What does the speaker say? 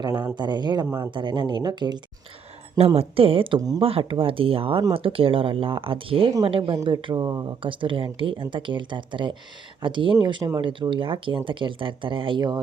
ಅಂತಾರೆ. ಹೇಳಮ್ಮ ಅಂತಾರೆ. ನಾನೇನೋ ಕೇಳ್ತೀನಿ. ನಮ್ಮತ್ತೆ ತುಂಬ ಹಠವಾದಿ, ಯಾರ ಮಾತು ಕೇಳೋರಲ್ಲ, ಅದು ಹೇಗೆ ಮನೆಗೆ ಬಂದುಬಿಟ್ರು ಕಸ್ತೂರಿ ಆಂಟಿ ಅಂತ ಕೇಳ್ತಾ ಇರ್ತಾರೆ. ಅದೇನು ಯೋಚನೆ ಮಾಡಿದರು ಯಾಕೆ ಅಂತ ಕೇಳ್ತಾ ಇರ್ತಾರೆ. ಅಯ್ಯೋ.